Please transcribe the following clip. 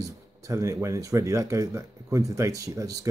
telling it when it's ready. That according to the data sheet, that just